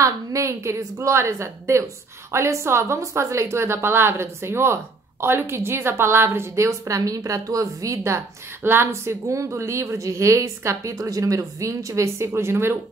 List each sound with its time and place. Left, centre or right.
0.0 s a woman's voice: right